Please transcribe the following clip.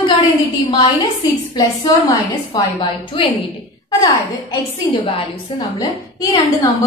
നമുക്ക് അവിടെ എന്ത് കിട്ടി? -6 plus or minus 5/2 എന്ന് കിട്ടി. അതായത് എക്സിന്റെ വാല്യൂസ് നമ്മൾ ഈ രണ്ട് നമ്പർ.